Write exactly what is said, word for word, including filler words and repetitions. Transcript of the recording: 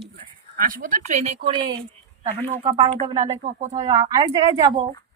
আসবো তো ট্রেনে করে, তারপর নৌকা পার হতে হবে, নাহলে কোথাও আরেক জায়গায় যাবো।